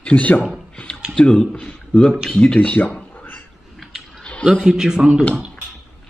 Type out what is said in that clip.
挺香，这个鹅皮真香。鹅皮脂肪多。